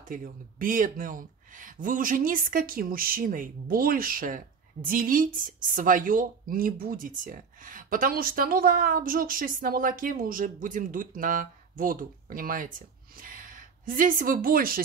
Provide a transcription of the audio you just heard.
Ли он, бедный он. Вы уже ни с каким мужчиной больше делить свое не будете. Потому что, ну, обжегшись на молоке, мы уже будем дуть на воду, понимаете? Здесь вы больше.